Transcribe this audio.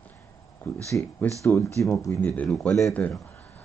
Sì, quest'ultimo quindi deduco l'etero.